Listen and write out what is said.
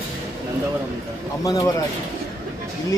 ನಂದವರಂ ಅಮ್ಮನವರಾಗಿ ಇಲ್ಲಿ.